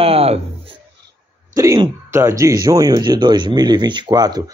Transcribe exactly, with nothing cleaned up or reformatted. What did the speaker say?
trinta de junho de dois mil e vinte e quatro.